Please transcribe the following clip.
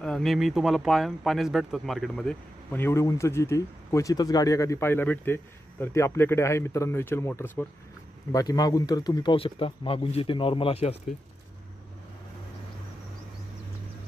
नेहमी तुम्हाला पाण्यास भेटतात मार्केटमध्ये, पण एवढी उंच जी ती क्वचितच गाडी एखादी पाहायला भेटते, तर ती आपल्याकडे आहे मित्रांनो HL मोटर्सवर. बाकी मागून तर तुम्ही पाहू शकता, मागून जी ते नॉर्मल अशी असते.